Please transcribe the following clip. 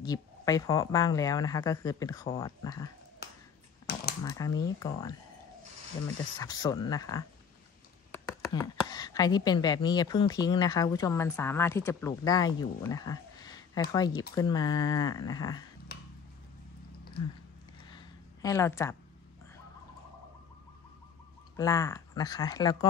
หยิบไปเพาะบ้างแล้วนะคะ ก็คือเป็นคอร์ดนะคะ เอาออกมาทางนี้ก่อน เดี๋ยวมันจะสับสนนะคะ เนี่ยใครที่เป็นแบบนี้อย่าเพิ่งทิ้งนะคะคุณผู้ชมมันสามารถที่จะปลูกได้อยู่นะคะ ค่อยๆหยิบขึ้นมานะคะ ให้เราจับ รากนะคะ แล้วก็